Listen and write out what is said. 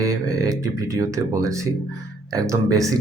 একটি ভিডিওতে বলেছি, একদম বেসিক।